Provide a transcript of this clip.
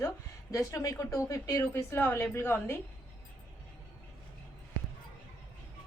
Just మీకు 250 రూపీస్లో అవైలబుల్గా ఉంది.